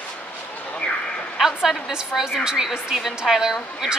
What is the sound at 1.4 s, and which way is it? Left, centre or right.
A woman's voice, centre.